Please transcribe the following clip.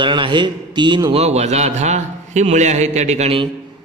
उदाहरण आहे 3 व वजा 10 ही मुळे आहेत त्या ठिकाणी.